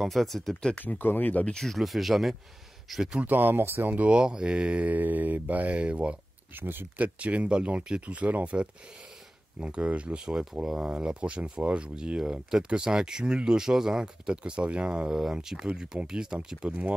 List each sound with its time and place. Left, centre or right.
0.0 s speech: centre
0.7 s speech: left
1.8 s speech: centre
3.3 s speech: right
4.1 s mantra: right
6.5 s speech: right
7.0 s mantra: right
9.8 s speech: right; by 16.3 s centre
16.6 s mantra: right